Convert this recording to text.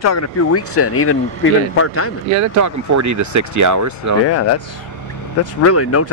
Talking a few weeks in, even part-time. Yeah, they're talking 40 to 60 hours. So. Yeah, that's really no